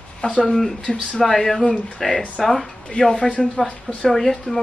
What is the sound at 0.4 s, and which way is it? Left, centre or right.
A woman's voice, centre.